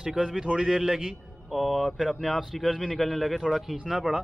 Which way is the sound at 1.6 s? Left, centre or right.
Centre.